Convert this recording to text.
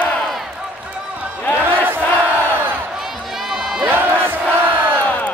山下。山下。